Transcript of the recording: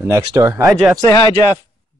The next door. Hi, Jeff. Say hi, Jeff.